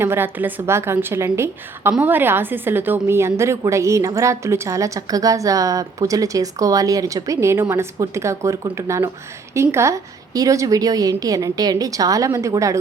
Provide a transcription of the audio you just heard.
నవరాత్రుల శుభాకాంక్షలండి. అమ్మవారి ఆశీస్సులతో మీ అందరూ కూడా ఈ నవరాత్రులు చాలా చక్కగా పూజలు చేసుకోవాలి అని చెప్పి నేను మనస్ఫూర్తిగా కోరుకుంటున్నాను. ఇంకా ఈరోజు వీడియో ఏంటి అని అంటే అండి, చాలామంది కూడా.